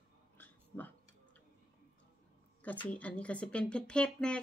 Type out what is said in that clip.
บ่ อันนี้ก็สิเป็นเผ็ดๆ แน่